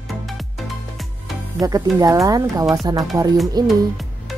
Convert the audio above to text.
Gak ketinggalan kawasan akuarium ini.